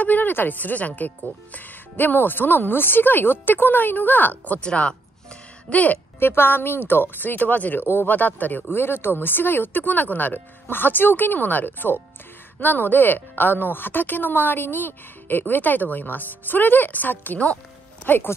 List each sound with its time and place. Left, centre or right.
0.0 s speech: left
4.6 s speech: left
6.1 s speech: left
7.8 s speech: left
8.1 s speech: left